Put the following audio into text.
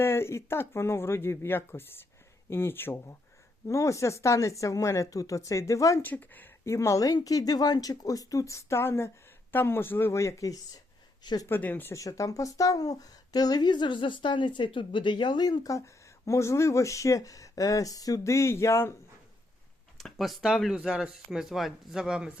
І так воно вроді б якось і нічого. Ну, ось останеться в мене тут оцей диванчик, і маленький диванчик ось тут стане. Там, можливо, якийсь щось подивимося, що там поставимо. Телевізор зостанеться, і тут буде ялинка. Можливо, ще сюди я поставлю, зараз ми за вами.